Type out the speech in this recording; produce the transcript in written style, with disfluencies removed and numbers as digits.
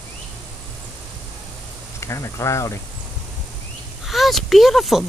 It's kind of cloudy. Oh, it's beautiful.